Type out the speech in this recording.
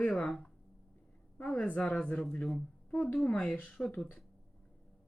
Але зараз зроблю. Подумаєш, що тут.